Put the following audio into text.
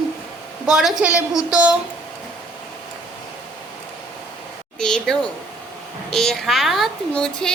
বড় ছেলে ভূতো। দে দো এ হাত মুঝে।